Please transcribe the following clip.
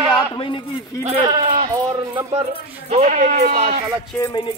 8 महीने की फीमेल और नंबर 2 पे ये माशाल्लाह 6 महीने।